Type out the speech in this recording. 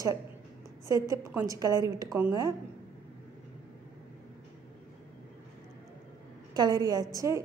சேர்த்து கொஞ்சம் கிளறி விட்டுக்கோங்க. கிளறியாச்சு.